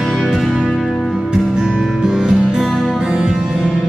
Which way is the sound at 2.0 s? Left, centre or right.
Centre.